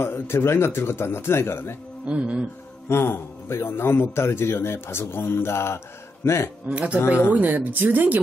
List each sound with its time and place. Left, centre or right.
0.0 s a man's voice: left
2.0 s speech: right
2.9 s a man's voice: left
6.7 s speech: right